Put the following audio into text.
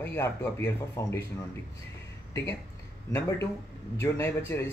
You have to appear for foundation only, ठीक है। Number 2, जो नए बच्चे।